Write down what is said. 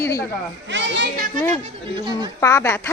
মানে পা ব্যথা।